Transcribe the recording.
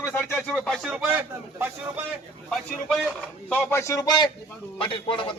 450 रुपये, 500 रुपये, 500 रुपये, 500 रुपये, 525 रुपये. पाटील कोणा.